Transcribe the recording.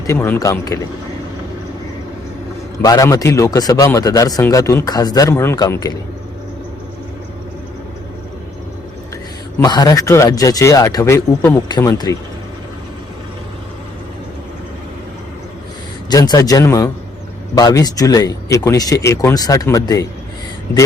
म्हणून काम केले. बारामती लोकसभा मतदारसंघातून खासदार म्हणून काम केले. महाराष्ट्र राज्याचे आठवे उपमुख्यमंत्री, ज्यांचा जन्म 22 जुलै 1959 मध्ये.